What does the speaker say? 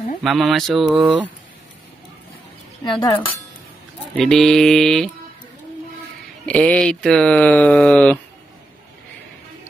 মামা মাসু। নাও ধরো। রেডি? এই তো।